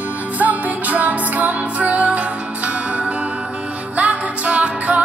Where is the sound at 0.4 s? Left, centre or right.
Right.